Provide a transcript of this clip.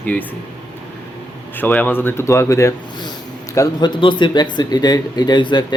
কি হয়েছে। সবাই আমার জন্য একটু দোয়া করে দেন, কারণ হয়তো নসিব এটা হচ্ছে একটা।